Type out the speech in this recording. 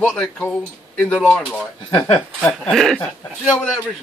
What they call in the limelight. Do you know where that originally?